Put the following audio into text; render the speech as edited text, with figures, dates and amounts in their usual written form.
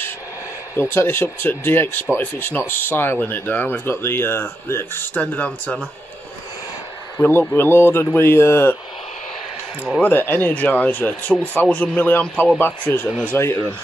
We'll take this up to DXpot if it's not siling it down. We've got the extended antenna. We're loaded with already Energizer 2000 milliamp hour batteries, and there's 8 of them.